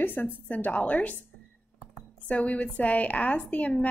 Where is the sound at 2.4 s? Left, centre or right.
Left.